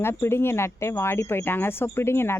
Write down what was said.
பிடுங்கி நட்டே வாடி போயிட்டாங்க. ஸோ பிடுங்கி.